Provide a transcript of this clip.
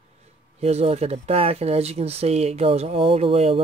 Here's a look at the back, and as you can see, it goes all the way around.